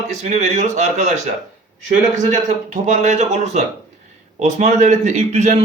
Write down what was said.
İsmini veriyoruz arkadaşlar. Şöyle kısaca toparlayacak olursak. Osmanlı Devleti'nin ilk düzenli